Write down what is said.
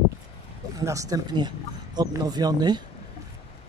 Następnie odnowiony.